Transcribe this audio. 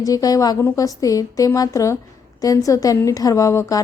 जी काही वागणूक असते ते मात्र त्यांचं त्यांनी ठरवावं.